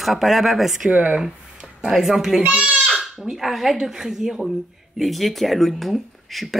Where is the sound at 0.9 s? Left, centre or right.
Right.